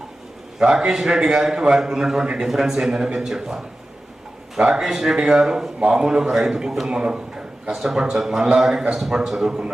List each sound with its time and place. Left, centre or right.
0.6 s a man's voice: right
2.5 s a man's voice: centre